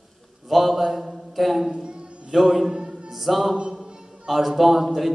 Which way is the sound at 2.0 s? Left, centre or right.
Right.